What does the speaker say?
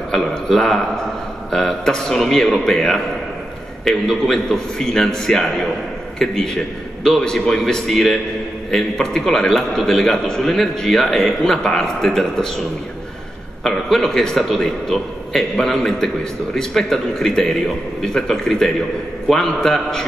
Allora, la tassonomia europea è un documento finanziario che dice dove si può investire e in particolare l'atto delegato sull'energia è una parte della tassonomia. Allora, quello che è stato detto è banalmente questo: rispetto ad un criterio, rispetto al criterio quanta